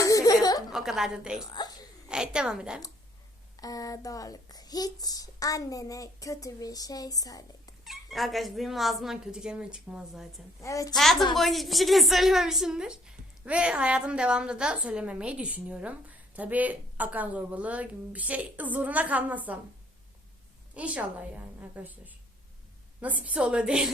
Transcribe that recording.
Şaka yaptım. O kadar da değil. Evet, devam edelim. Doğruluk. Hiç annene kötü bir şey söyledin. Arkadaşlar, benim ağzımdan kötü kelime çıkmaz zaten. Evet, çıkmaz. Hayatım boyunca hiçbir şekilde söylememişimdir. Ve hayatım devamında da söylememeyi düşünüyorum. Tabii akran zorbalığı gibi bir şey zorunda kalmazsam. İnşallah yani arkadaşlar. Nasipse olur değil.